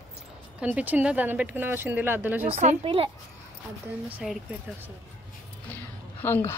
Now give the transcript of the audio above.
కనిపించిందా దండం పెట్టుకున్నావా సింధులో అద్దంలో చూసి? అద్దంలో సైడ్కి పెడితే వస్తుంది. అంగ.